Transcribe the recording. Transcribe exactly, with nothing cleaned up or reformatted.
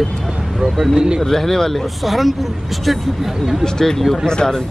रहने वाले? Saharanpur, state U P. State U P Saharanpur.